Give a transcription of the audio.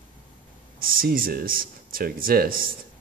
ceases to exist.